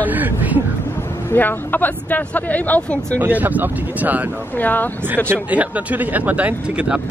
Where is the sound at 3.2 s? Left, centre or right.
Right.